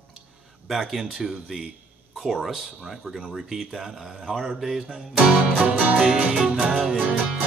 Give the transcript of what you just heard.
Back into the chorus, right? We're going to repeat that. Hard day's night, hard day's night.